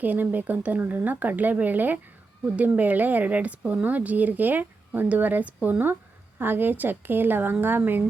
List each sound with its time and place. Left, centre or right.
0.0 s speech: right